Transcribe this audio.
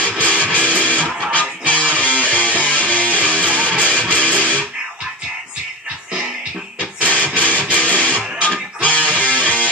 (no speech)